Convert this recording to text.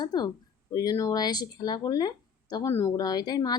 তো ওই জন্য ওরা এসে খেলা করলে তখন নোংরা হয়, তাই।